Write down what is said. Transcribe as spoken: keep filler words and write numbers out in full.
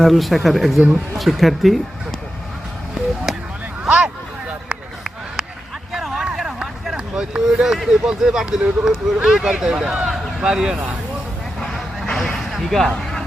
শাখার একজন শিক্ষার্থী। তুই এটা এই বল যে বাদ দিলে ওই বাড়িতে এটা পারিও না, ঠিক আছে।